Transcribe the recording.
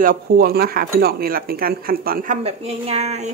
อพวงนะคะ พี่น้อง นี่แหละเป็นการขั้นตอนทำแบบง่ายๆ